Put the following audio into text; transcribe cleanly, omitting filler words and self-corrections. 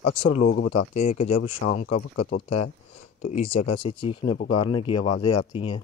अक्सर लोग बताते हैं कि जब शाम का वक्त होता है तो इस जगह से चीखने पुकारने की आवाज़ें आती हैं।